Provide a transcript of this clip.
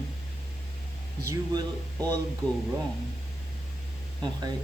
You will all go wrong. Okay?